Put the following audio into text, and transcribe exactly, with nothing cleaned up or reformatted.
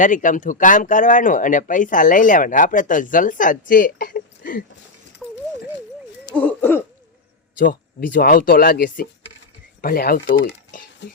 જરીક અમથું કામ કરવાનું અને પૈસા લઈ લેવાના, આપણે તો જલસા જ છે. જો બીજો આવતો લાગે છે, ભલે આવતો હોય.